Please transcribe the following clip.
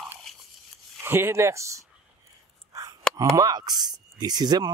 Here next, mask. This is a